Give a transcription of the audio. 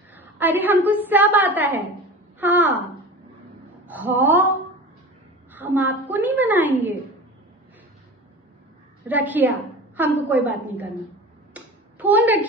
अरे हमको सब आता है। हाँ हाँ, हम आपको नहीं बनाएंगे। रखिए आप, हमको कोई बात नहीं करना। फोन रखिए।